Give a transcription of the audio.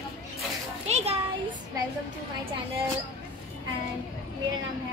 Hey guys, welcome to my channel and मेरा नाम है।